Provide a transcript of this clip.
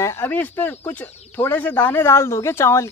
अभी इस पे कुछ थोड़े से दाने डाल दोगे चावल।